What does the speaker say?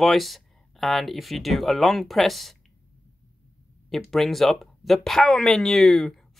Device, and if you do a long press, it brings up the power menu.